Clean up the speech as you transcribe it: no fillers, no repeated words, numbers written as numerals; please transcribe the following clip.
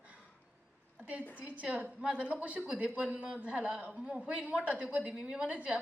त्याची इच्छा माझा नको शिकू दे, पण झाला होईन मोठा तो कधी. मी म्हणायची.